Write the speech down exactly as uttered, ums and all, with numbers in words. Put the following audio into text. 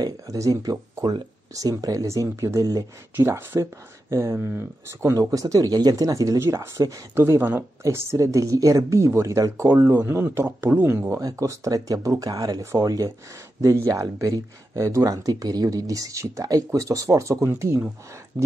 Ad esempio, col sempre l'esempio delle giraffe, ehm, secondo questa teoria gli antenati delle giraffe dovevano essere degli erbivori dal collo non troppo lungo e costretti a brucare le foglie degli alberi eh, durante i periodi di siccità, e questo sforzo continuo di